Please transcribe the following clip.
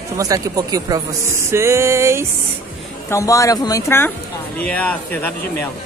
Deixa eu mostrar aqui um pouquinho pra vocês. Então bora, vamos entrar? Ali é a Cesare de Mello.